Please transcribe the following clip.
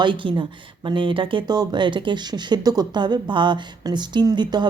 কি না, মানে এটাকে সেদ্ধ করতে হবে বা মানে স্টিম দিতে হবে।